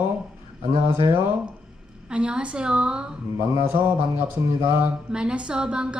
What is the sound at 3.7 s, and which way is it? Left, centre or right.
Speech, right.